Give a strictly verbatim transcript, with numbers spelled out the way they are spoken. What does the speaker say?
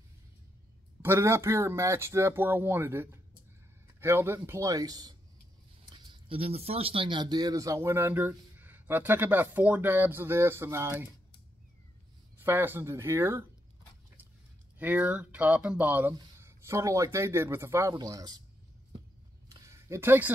Put it up here and matched it up where I wanted it. Held it in place. And then the first thing I did is I went under it and I took about four dabs of this and I fastened it here, here, top and bottom, sort of like they did with the fiberglass. It takes